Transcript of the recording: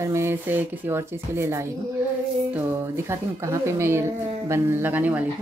मैं इसे किसी और चीज़ के लिए लाई हूँ, तो दिखाती हूँ कहाँ पे मैं ये लगाने वाली हूँ।